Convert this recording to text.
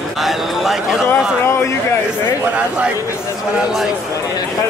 I like it. I'll go after all you guys, eh? This is what I like. This is what I like.